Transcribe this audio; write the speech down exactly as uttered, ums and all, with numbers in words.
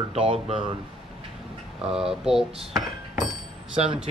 Dog bone uh, bolts, seventeen.